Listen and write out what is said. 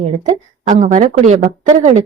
எடுத்து அங்க வரக்கூடிய பக்தர்களுக்கு.